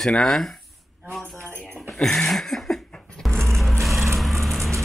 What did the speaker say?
¿Nada? No, todavía no.